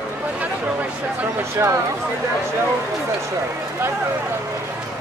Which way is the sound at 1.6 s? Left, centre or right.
Right.